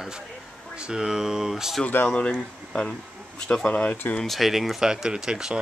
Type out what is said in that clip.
So, still downloading on stuff on iTunes, hating the fact that it takes so